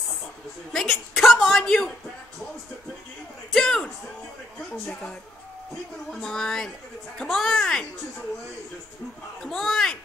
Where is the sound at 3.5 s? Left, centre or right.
Centre.